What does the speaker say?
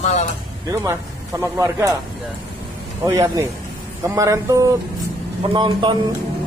Malam. Di rumah sama keluarga. Ya. Oh iya nih. Kemarin tuh penonton.